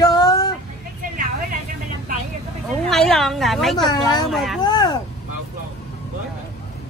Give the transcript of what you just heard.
Xin lỗi là cho mình làm bậy rồi có. Uống mấy lon rồi, mấy chục lon rồi. Quá.